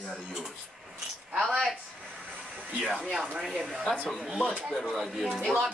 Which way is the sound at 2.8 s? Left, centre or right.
Centre.